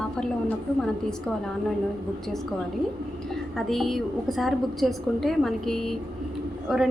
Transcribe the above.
ఆఫర్లో ఉన్నప్పుడు మనం తీసుకోవాలి, ఆన్లైన్లో బుక్ చేసుకోవాలి. అది ఒకసారి బుక్ చేసుకుంటే మనకి 2.